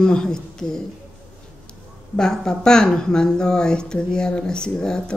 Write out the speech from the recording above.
Papá nos mandó a estudiar a la ciudad.